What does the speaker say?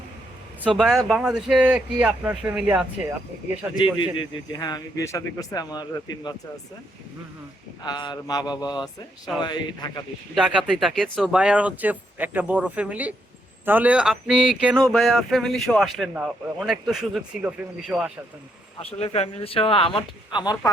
So ভাইয়া, বাংলাদেশে কি আপনার ফ্যামিলি আছে? আপনি বিয়ে শাদী করছেন? জি, হ্যাঁ, আমি বিয়ে শাদী করছি, আমার তিন বাচ্চা আছে আর মা বাবা আছে, সবাই ঢাকাতে। ঢাকাতেই থাকে। সো ভাইয়ার হচ্ছে একটা বড় ফ্যামিলি। তাহলে আপনি কেন ভাইয়া ফ্যামিলি শো আসলেন না? অনেক তো সুযোগ ছিল ফ্যামিলি শো আসার জন্য। আসলে ফ্যামিলি সহ আমার আমার।